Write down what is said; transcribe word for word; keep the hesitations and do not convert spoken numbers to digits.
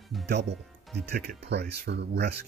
Double the ticket price for Rescue.